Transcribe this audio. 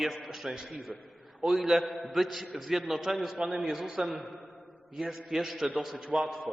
Jest szczęśliwy. O ile być w zjednoczeniu z Panem Jezusem jest jeszcze dosyć łatwo.